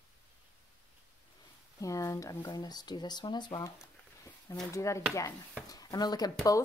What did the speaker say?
And I'm going to do this one as well. I'm going to do that again. I'm going to look at both.